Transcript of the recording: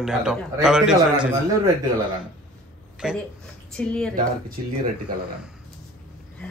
കേട്ടോ. Colour difference നല്ലൊരു red കളറാണ്. ഒരു chilli dark chilli red കളറാണ്.